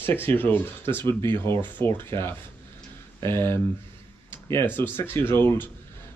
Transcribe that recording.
6 years old. This would be her fourth calf. Yeah, so 6 years old.